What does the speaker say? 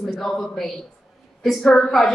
In the Gulf of Maine. His current project.